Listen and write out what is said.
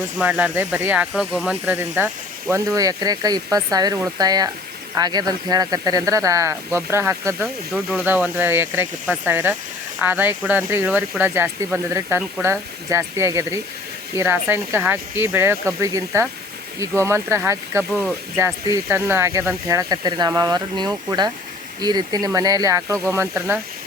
Use ಮಾಡಲಾರ್ದೆ ಬರೀ ಆಕಳ ಗೋಮೂತ್ರದಿಂದ ಒಂದು ಎಕರೆಗೆ 20,000 ಉಳಿತಾಯ ಆಗ್ಯದಂತ ಹೇಳಕತ್ತಾರೆ. ಅಂದ್ರೆ ಗೊಬ್ಬರ ಹಾಕೋದು ದುಡ್ಡು ಉಳ್ದ ಒಂದು ಎಕರೆಗೆ 20,000. ಆದಾಯ ಕೂಡ ಅಂದರೆ ಇಳುವರಿ ಕೂಡ ಜಾಸ್ತಿ ಬಂದದ್ರಿ, ಟನ್ ಕೂಡ ಜಾಸ್ತಿ ಆಗ್ಯದ್ರಿ. ಈ ರಾಸಾಯನಿಕ ಹಾಕಿ ಬೆಳೆಯೋ ಕಬ್ಬಿಗಿಂತ ಈ ಗೋಮೂತ್ರ ಹಾಕಿ ಕಬ್ಬು ಜಾಸ್ತಿ ಟನ್ ಆಗ್ಯದಂತ ಹೇಳಕತ್ತೀರಿ ನಮ್ಮ ಮಾಮಾರು. ನೀವು ಕೂಡ ಈ ರೀತಿ ನಿಮ್ಮ ಮನೆಯಲ್ಲಿ ಆಕಳ ಗೋಮೂತ್ರನ.